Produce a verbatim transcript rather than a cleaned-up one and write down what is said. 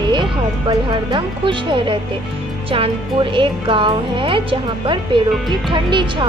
हर पल हरदम खुश है रहते। चांदपुर एक गांव है जहां पर पेड़ों की ठंडी छांव।